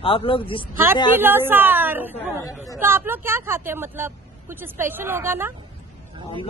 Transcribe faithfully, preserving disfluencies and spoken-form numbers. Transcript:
आप लोग जिस हैप्पी लोसार. तो आप लोग क्या खाते हैं, मतलब कुछ स्पेशल होगा ना? हम.